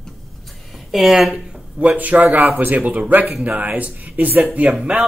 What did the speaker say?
And what Chargaff was able to recognize is that the amount